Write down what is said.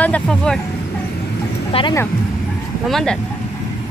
Anda, por favor. Para não. Vamos andando.